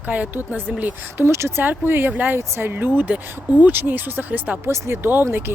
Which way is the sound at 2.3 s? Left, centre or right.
Right.